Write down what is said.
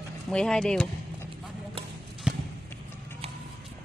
12 đều.